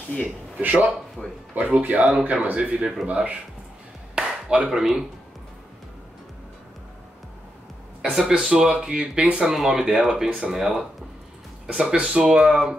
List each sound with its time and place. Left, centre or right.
0.6 s speech: right
1.2 s speech: centre
1.5 s speech: right
4.1 s a sound: centre
8.0 s speech: centre
9.5 s speech: centre
11.6 s speech: centre